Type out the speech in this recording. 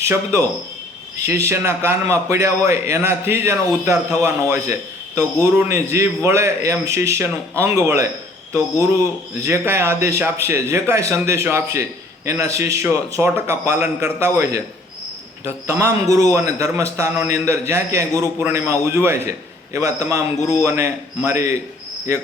શબ્દો શિષ્યના કાનમાં પડ્યા હોય એનાથી જ એનો ઉદ્ધાર થવાનો હોય છે. તો ગુરુની જીભ વળે એમ શિષ્યનું અંગ વળે. તો ગુરુ જે કાંઈ આદેશ આપશે, જે કાંઈ સંદેશો આપશે, એના શિષ્યો 100% પાલન કરતા હોય છે. તો તમામ ગુરુઓ અને ધર્મસ્થાનોની અંદર જ્યાં ક્યાંય ગુરુ પૂર્ણિમા ઉજવાય છે એવા તમામ ગુરુઓને મારી એક